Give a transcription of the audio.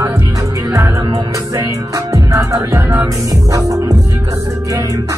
Yung kilala mong insane. Tinatarya namin iposak musika sa game.